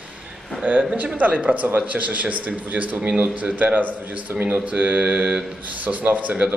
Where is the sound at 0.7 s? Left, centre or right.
Right.